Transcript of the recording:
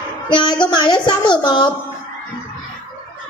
Rồi cô mời lớp 6 11.